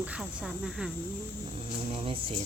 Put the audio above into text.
ขาดสารอาหาร ยังไม่เสร็จ